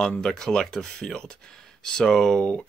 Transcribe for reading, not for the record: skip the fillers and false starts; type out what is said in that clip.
the collective field. So